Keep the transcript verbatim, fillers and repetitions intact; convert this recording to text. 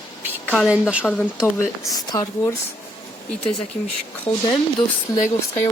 Kalendarz adwentowy Star Wars. I to jest jakimś kodem do Lego.